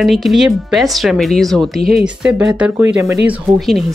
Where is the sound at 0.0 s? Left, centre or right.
Centre.